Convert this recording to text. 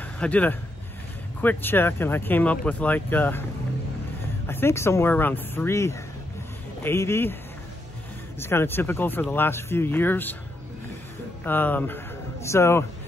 I did a quick check and I came up with like, I think somewhere around 380 is kind of typical for the last few years. So